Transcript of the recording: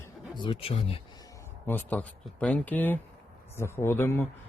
Звучання. Ось так ступеньки. Заходимо.